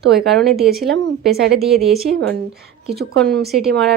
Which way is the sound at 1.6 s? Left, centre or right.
Centre.